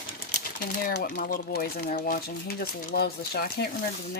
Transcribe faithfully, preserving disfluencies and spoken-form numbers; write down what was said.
You can hear what my little boy's in there watching. He just loves the show. I can't remember the name.